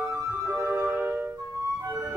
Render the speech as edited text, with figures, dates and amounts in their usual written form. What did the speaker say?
(no speech)